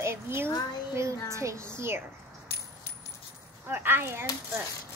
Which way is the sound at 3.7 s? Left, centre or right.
Right.